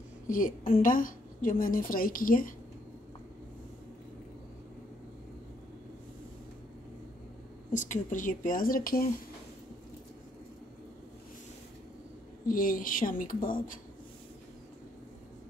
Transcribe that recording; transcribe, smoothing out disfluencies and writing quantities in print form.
ये अंडा जो मैंने फ्राई किया है, इसके ऊपर ये प्याज रखे हैं, ये शामी कबाब।